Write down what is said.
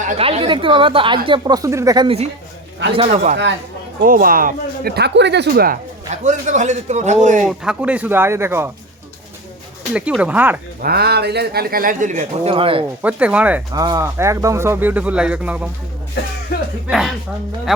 কালকে দেখতে পাবা। তো আজকে প্রস্তুতির দেখা নিছি, বিশাল ব্যাপার। ও বাপ, এ ঠাকুরের যে সুধা। ঠাকুরের তো ভালো দেখতে পাবো। ও ঠাকুরের সুধা, আজ দেখো কি ওটা ভাঁড়। ভাঁড় এলে কাল কাল লাইট জ্বলবে। ও প্রত্যেক ভাঁড়ে। হ্যাঁ। একদম সব বিউটিফুল লাগবে একদম।